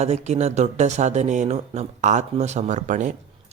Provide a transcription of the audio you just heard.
ಅದಕ್ಕಿಂತ ದೊಡ್ಡ ಸಾಧನೆ ಏನು? ನಮ್ಮ ಆತ್ಮ ಸಮರ್ಪಣೆ.